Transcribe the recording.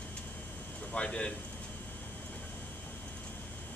So if I did